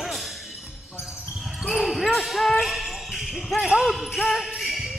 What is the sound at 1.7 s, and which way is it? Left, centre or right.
Basketball bounce, centre.